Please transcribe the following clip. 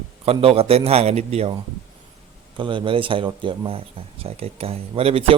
คอนโดกับเต็นท์ห่างกันนิดเดียว ก็เลยไม่ได้ใช้รถเยอะมากนะใช้ใกล้ๆไม่ได้ไปเที่ยว